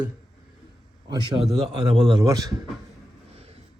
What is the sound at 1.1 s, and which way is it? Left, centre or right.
A man's voice, centre.